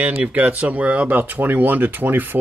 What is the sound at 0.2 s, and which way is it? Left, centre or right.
Speech, right.